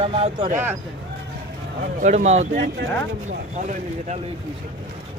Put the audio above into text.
આવતો રે. કડમાં આવતો.